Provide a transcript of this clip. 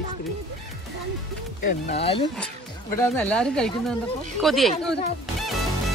എന്നാലും ഇവിടെ വന്ന് എല്ലാരും കഴിക്കുന്നുണ്ടപ്പോ കൊതിയായി.